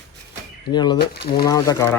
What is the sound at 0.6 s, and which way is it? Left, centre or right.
Speech, centre.